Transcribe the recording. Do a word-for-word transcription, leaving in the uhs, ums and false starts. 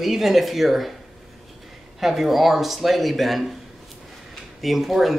Even if you have your arm slightly bent, the important